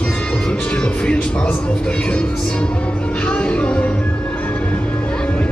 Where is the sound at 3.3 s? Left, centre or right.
Left.